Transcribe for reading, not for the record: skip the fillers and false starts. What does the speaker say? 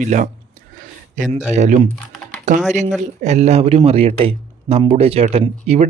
ഇല്ല. എന്തായാലും കാര്യങ്ങൾ എല്ലാവരും അറിയട്ടെ. നമ്മുടെ ചേട്ടൻ ഇവിടെ.